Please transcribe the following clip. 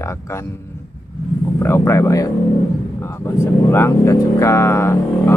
Akan oprek-oprek Pak ya, konsep ulang dan juga.